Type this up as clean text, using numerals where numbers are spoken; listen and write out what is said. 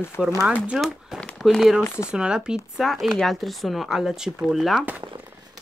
Formaggio, quelli rossi sono alla pizza e gli altri sono alla cipolla.